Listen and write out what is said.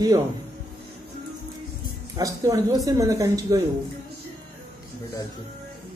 Ó. Acho que tem umas 2 semanas que a gente ganhou. Verdade.